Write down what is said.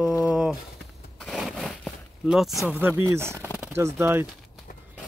Lots of the bees just died.